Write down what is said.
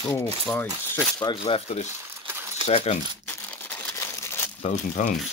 4, 5, 6 bags left of this second £1,000.